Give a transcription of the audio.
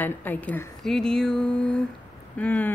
And I can feed you.